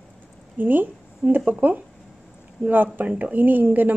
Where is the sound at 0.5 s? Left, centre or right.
Right.